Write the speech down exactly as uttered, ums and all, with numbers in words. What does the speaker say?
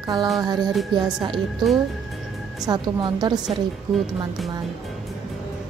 Kalau hari-hari biasa itu satu motor seribu teman-teman.